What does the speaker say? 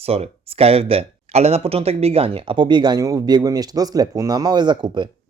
Sorry, z KFD. Ale na początek bieganie, a po bieganiu wbiegłem jeszcze do sklepu na małe zakupy.